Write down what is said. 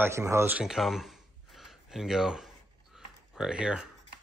Vacuum hose can come and go right here.